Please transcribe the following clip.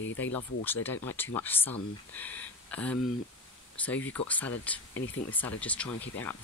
They love water, they don't like too much sun. So if you've got salad, anything with salad, just try and keep it out of the